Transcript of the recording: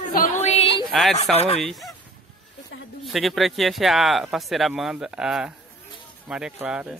São Luís. Ah, é de São Luís. Cheguei por aqui, achei a parceira Amanda, a Maria Clara.